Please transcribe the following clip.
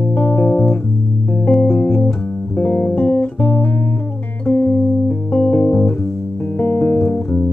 (no speech)